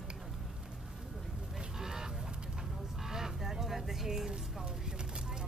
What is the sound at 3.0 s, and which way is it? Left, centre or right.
Sheep, centre.